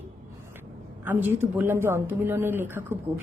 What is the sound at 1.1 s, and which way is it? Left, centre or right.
Speech, centre.